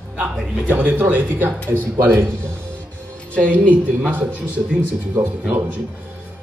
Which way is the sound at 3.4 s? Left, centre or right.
Right.